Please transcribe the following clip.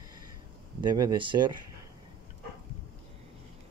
Debe de ser.